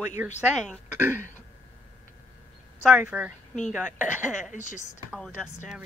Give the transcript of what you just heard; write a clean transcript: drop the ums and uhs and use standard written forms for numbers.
What you're saying. Sorry for me going, it's just all the dust and everything.